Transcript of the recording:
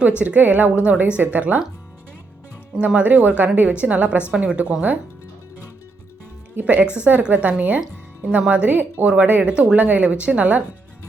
வச்சுருக்க எல்லா உளுந்த வடையும் சேர்த்துடலாம். இந்த மாதிரி ஒரு கரண்டி வச்சு நல்லா ப்ரெஸ் பண்ணி விட்டுக்கோங்க. இப்போ எக்ஸஸாக இருக்கிற தண்ணியை இந்த மாதிரி ஒரு வடை எடுத்து உள்ளங்கையில் வச்சு நல்லா